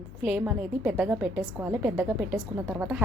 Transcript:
Flame అనేది పెద్దగా పెట్టేసుకోవాలి. పెద్దగా పెట్టేసుకున్న తర్వాత.